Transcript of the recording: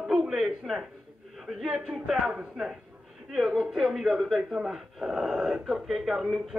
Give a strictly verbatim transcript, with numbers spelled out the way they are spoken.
Bootleg snacks. The year two thousand snacks. Yeah, gonna tell me the other day, talking about, uh, Cupcake got a new